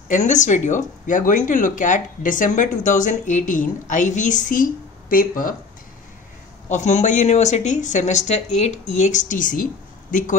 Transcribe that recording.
In this video, we are going to look at December 2018 IVC paper of Mumbai University Semester 8 EXTC. The